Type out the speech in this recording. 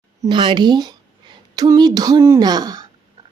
নারী, তুমি ধন্যা।